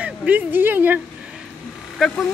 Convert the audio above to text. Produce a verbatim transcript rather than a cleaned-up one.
Без денег. Как у